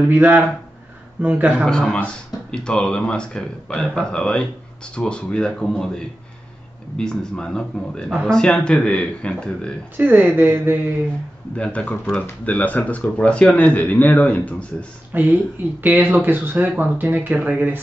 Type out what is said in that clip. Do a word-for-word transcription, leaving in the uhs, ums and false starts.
Olvidar nunca, Nunca jamás. Jamás. Y todo lo demás que haya Ajá. pasado ahí. Entonces tuvo su vida como de businessman, ¿no? Como de Ajá. negociante, de gente de, Sí, de, de, de... de alta corpora- de las altas corporaciones, de dinero, y entonces... Y, y qué es lo que sucede cuando tiene que regresar.